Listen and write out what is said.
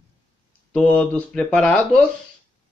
Todos preparados?